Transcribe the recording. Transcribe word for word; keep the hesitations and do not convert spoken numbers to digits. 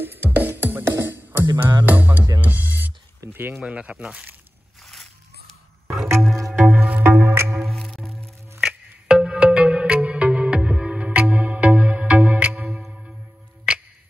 วันนี้เราสิมาลองฟังเสียง เป็นเพลงเบิ่งนะครับเนาะ